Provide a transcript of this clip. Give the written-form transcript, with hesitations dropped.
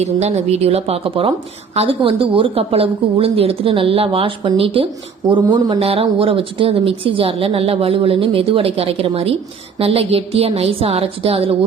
இருந்தால் அந்த வீடியோவில் பார்க்க போகிறோம். அதுக்கு வந்து ஒரு கப் அளவுக்கு உளுந்து எடுத்துகிட்டு நல்லா வாஷ் பண்ணிவிட்டு ஒரு 3 மணி நேரம் ஊற வச்சுட்டு அந்த மிக்சி ஜாரில் நல்லா வலுவலுன்னு மெதுவடைக்கு அரைக்கிற மாதிரி நல்லா கெட்டியாக நைஸாக அரைச்சிட்டு அதில் ஒரு